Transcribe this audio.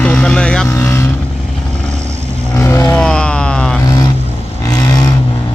ตูดกันเลยครับ ว้า